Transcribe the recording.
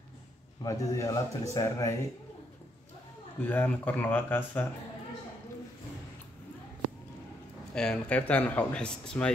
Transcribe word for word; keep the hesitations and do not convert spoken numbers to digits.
Armaajadii alaabta la saaranayay guud ahaan korna waa kaasa. Qaybtan waxaa u dhexeysa dhismaha.